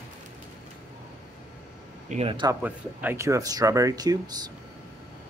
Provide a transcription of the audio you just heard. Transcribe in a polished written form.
You're going to top with IQF strawberry cubes.